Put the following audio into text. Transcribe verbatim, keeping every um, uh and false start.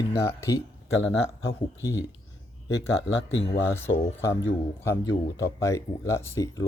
นาทิกรณะพหุพี เอกะละติงวาโสความอยู่ความอยู่ต่อไปอุละสิโล